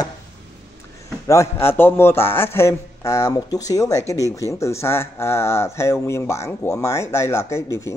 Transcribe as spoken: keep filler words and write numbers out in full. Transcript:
Rồi à, tôi mô tả thêm à, một chút xíu về cái điều khiển từ xa à, theo nguyên bản của máy. Đây là cái điều khiển.